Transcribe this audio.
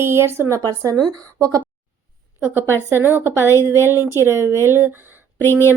Years ఉన్న person ఒక 15,000 నుంచి 20,000 ప్రీమియం.